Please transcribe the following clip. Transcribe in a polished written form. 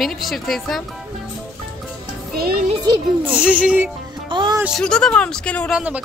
Beni pişir teyzem. Seni diyor. Aa, şurada da varmış. Gel oradan da bak.